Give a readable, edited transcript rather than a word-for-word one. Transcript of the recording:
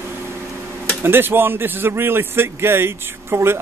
And this one, this is a really thick gauge, probably.